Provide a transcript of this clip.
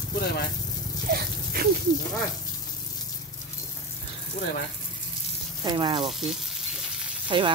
ผู้ใดมา ผู้ใดมา ใครมาบอกสิ ใครมา